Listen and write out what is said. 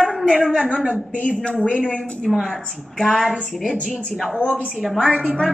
Parang merong ano, nag-pave ng way, no, yung mga si Gary, si Regine, sila Ogie, sila Martin, parang.